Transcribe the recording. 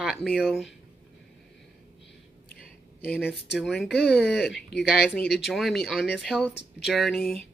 Hot meal. And it's doing good. You guys need to join me on this health journey.